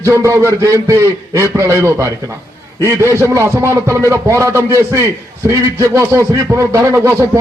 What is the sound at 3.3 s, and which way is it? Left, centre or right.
A man's voice, right.